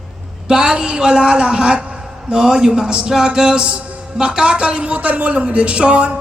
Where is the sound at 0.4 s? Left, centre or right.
Centre.